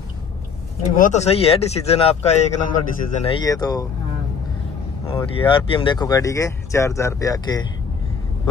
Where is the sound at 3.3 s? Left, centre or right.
Centre.